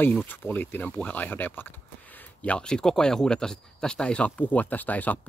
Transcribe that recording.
Ainut poliittinen puheaihe de facto. Ja sitten koko ajan huudetaan, että tästä ei saa puhua, tästä ei saa.